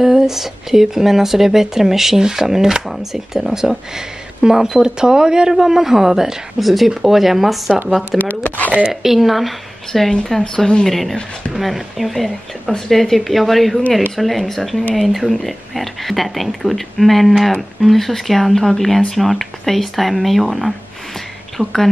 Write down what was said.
Typ, men alltså det är bättre med skinka, men nu fanns inte något så. Man får tager vad man haver. Och så typ åt jag massa vattenmelon innan. Så jag är inte ens så hungrig nu. Men jag vet inte. Alltså det är typ, jag har varit hungrig så länge så att nu är jag inte hungrig mer. That ain't good. Men nu så ska jag antagligen snart FaceTime med Jona. Klockan